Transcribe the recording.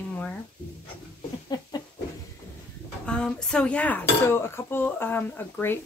Anymore. So yeah, so a couple, a great